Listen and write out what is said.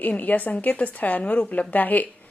या संकेतस्थळांवर उपलब्ध आहे.